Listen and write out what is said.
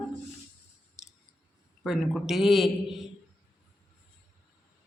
പൊന്നുകുട്ടി.